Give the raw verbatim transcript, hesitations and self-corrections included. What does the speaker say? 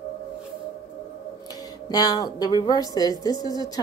Now, the reverse says, this is a time.